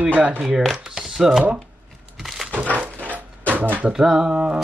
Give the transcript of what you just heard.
We got here, so da, da, da.